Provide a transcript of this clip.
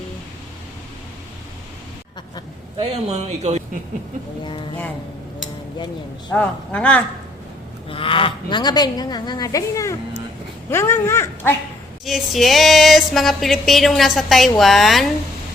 Kaya mo, ikaw. Ayan. Yan. Yan, yan siya. Oh, nga nga. Ah, nga nga, Ben, nga nga, nga nga. Dali na. Nga nga nga. Ay. Yes, mga Pilipinong nasa Taiwan.